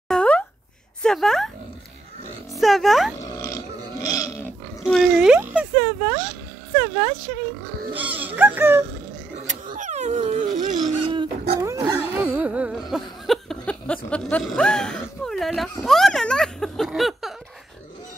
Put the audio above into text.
Oh, ça va? Ça va? Oui, ça va? Ça va, chérie? Coucou! Oh là là! Oh là là!